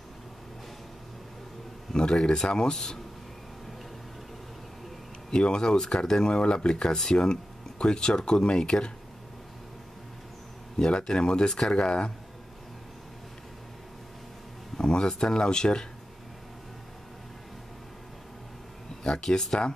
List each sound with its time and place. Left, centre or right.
1.9 s speech: centre
5.3 s speech: centre
10.8 s speech: centre
14.8 s speech: centre
19.0 s speech: centre